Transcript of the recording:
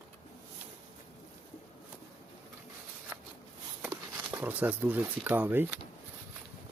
Процес дуже цікавий.